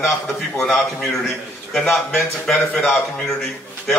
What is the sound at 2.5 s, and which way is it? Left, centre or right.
Speech, centre.